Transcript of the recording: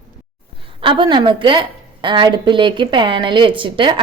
അപ്പോൾ നമുക്ക് അടുപ്പിലേക്ക് പാനൽ വെച്ചിട്ട്